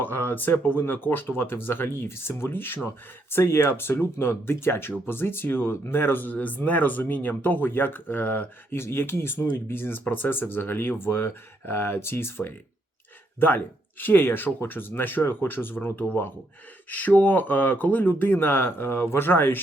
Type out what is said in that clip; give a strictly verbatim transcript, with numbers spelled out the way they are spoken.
Це повинно коштувати взагалі символічно, це є абсолютно дитячою позицією, з нерозумінням того, як, які існують бізнес-процеси взагалі в цій сфері. Далі, ще я що хочу, на що я хочу звернути увагу, що коли людина вважає,